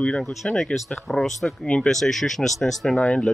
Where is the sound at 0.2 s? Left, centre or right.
Centre.